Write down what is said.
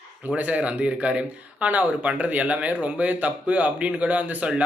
குணசேகர் வந்து இருக்காரு. ஆனால் அவர் பண்ணுறது எல்லாமே ரொம்பவே தப்பு அப்படின்னு கூட வந்து சொல்லலாம்.